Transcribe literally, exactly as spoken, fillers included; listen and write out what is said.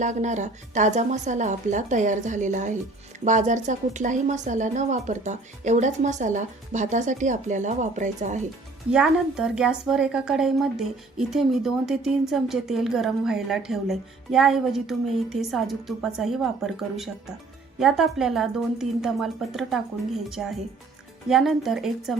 लागणारा ताजा मसाला आपला तयार झालेला आहे. बाजारचा कुठलाही मसाला न वापरता एवढाच मसाला भातासाठी आपल्याला वापरायचा आहे. यानंतर गॅसवर एका कढईमध्ये इथे मी दोन ते तीन चमचे तेल गरम व्हायला ठेवलंय. याऐवजी तुम्ही इथे साजूक तुपाचाही वापर करू शकता. यात आपल्याला दोन तीन तमालपत्र टाकून घ्यायचे आहे. यानंतर एक चमचा.